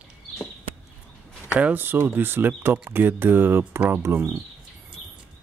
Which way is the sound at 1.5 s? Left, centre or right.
Right.